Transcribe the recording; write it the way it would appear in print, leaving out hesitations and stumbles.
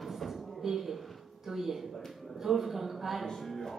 Perret, Toyen, Wolfgang Paalen.